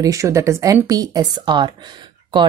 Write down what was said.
Ratio, that is NPSR, called